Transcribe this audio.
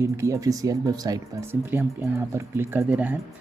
की official website पर। Simply हम यहाँ पर क्लिक कर दे रहे हैं।